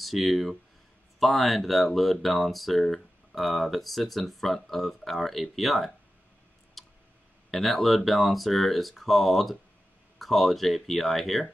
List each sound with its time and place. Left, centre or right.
0.0 s speech: centre
6.8 s clicking: centre
7.5 s speech: centre